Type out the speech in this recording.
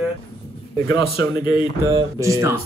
Grosso è un negate. Ci sta.